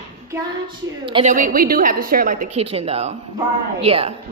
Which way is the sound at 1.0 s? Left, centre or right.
Right.